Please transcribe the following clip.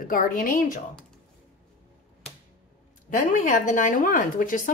The guardian angel. Then we have the Nine of Wands, which is